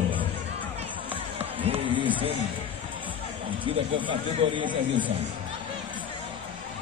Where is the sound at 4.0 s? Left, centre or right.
Right.